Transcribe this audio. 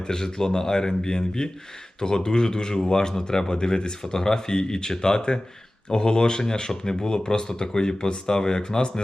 Житло на Airbnb, того дуже-дуже уважно треба дивитись фотографії і читати оголошення, щоб не було просто такої подстави, як в нас. Не